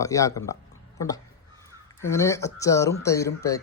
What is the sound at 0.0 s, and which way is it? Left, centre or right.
Speech, centre.